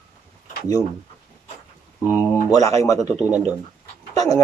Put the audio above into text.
Yun. Wala kayong matututunan doon. Tanga.